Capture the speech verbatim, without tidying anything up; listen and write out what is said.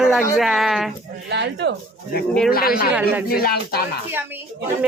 লাগছে, হ্যাঁ। লাল তো। মেরুনটা বেশি ভালো লাগছে। লাল তা না।